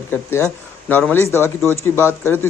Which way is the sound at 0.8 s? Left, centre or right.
Left.